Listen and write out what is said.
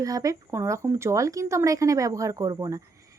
এভাবে কোনো রকম জল কিন্তু আমরা এখানে ব্যবহার করব না।